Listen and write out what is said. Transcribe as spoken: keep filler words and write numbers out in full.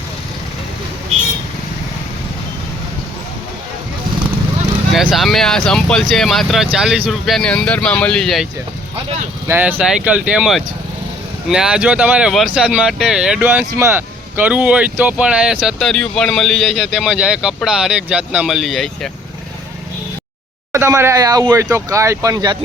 ને સામે આ સંપલ છે, માત્ર ચાલીસ રૂપિયાની અંદરમાં મળી જાય છે. ને આ સાયકલ તેમજ ને આ જો તમારે વરસાદ માટે એડવાન્સમાં કરવું હોય તો પણ આ સતરિયું પણ મળી જાય છે, તેમજ આ કપડાં હરેક જાતના મળી જાય છે. તમારે આ આવવું હોય તો કાંઈ પણ જાતની.